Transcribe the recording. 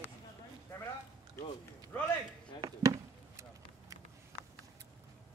Camera. Roll. Rolling. Action.